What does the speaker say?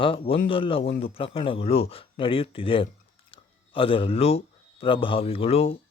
ಒಂದಲ್ಲ ಒಂದು ಪ್ರಕರಣಗಳು ನಡೆಯುತ್ತಿದೆ. ಅದರಲ್ಲೂ ಪ್ರಭಾವಿಗಳು.